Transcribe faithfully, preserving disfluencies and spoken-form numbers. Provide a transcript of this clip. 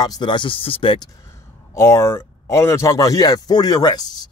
That I suspect are all in there talking about he had forty arrests.